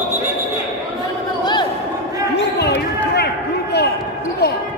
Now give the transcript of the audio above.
Blue ball, you're correct. Blue ball. Blue ball.